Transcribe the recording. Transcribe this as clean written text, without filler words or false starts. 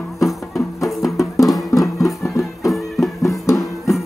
(no speech)